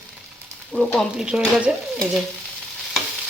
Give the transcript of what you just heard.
পুরো কমপ্লিট হয়ে গেছে। এই যে।